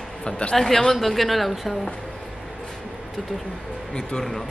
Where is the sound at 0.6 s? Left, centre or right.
Centre.